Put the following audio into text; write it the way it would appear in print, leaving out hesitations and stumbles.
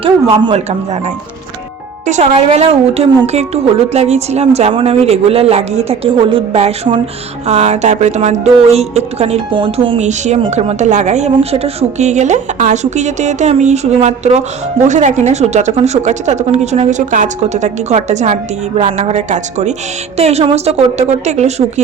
Worm welcome জানাই। সকালবেলা উঠে মুখে একটু হলুদ লাগিয়েছিলাম, যেমন আমি রেগুলার লাগিয়ে থাকি হলুদ, বেসন, তারপরে তোমার দই, একটুখানি মধু মিশিয়ে মুখের মধ্যে লাগাই এবং সেটা শুকিয়ে গেলে, শুকিয়ে যেতে যেতে আমি শুধুমাত্র বসে থাকি না, যতক্ষণ শুকাচ্ছে ততক্ষণ কিছু না কিছু কাজ করতে থাকি, ঘরটা ঝাঁট দিই, রান্নাঘরে কাজ করি। তো এই সমস্ত করতে করতে এগুলো শুকিয়ে।